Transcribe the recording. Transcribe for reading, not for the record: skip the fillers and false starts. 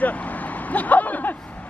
No.